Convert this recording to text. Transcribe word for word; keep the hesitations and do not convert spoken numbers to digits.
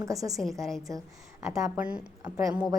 कसं सेल करायचं? आता आपण प्र मोबाईल.